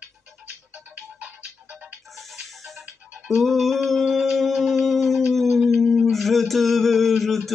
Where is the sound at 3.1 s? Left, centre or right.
Centre.